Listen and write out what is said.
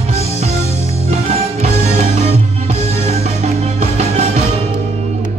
(no speech)